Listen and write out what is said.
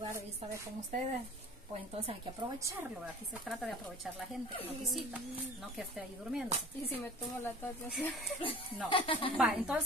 Esta vez con ustedes, pues entonces hay que aprovecharlo. Aquí se trata de aprovechar la gente que nos visita, no que esté ahí durmiendo. ¿Y si me tomo la taza? No. Va, entonces.